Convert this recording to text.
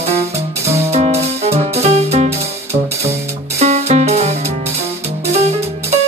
(no speech)